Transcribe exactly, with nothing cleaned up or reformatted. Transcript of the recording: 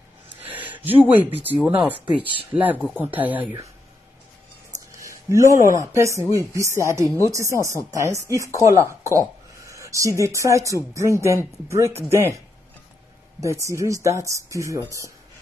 You wey be the owner of page, life go come tire you. Lolo na person wey be say I dey notice am sometimes. If caller come, she dey try to bring them, break them, but e reach that period.